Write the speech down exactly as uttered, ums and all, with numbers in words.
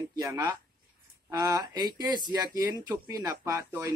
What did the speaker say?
Kianga a eite siakin chupi na pa toy.